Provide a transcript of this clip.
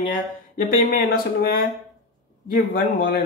எப்பயுமே என்ன சொல்லுவேன்? கிவன் முதல்ல.